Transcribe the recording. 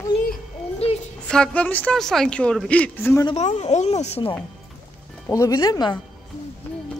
Saklamışlar sanki o arabayı. Bizim araba olmasın o. Olabilir mi?